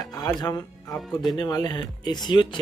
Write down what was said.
आज हम आपको देने वाले हैं SEO।